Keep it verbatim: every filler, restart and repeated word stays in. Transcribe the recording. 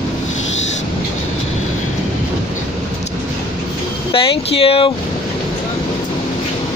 Thank you.